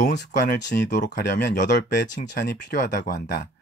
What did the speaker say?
좋은 습관을 지니도록 하려면 8배의 칭찬이 필요하다고 한다.